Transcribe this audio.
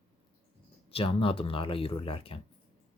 Canlı adımlarla yürürlerken.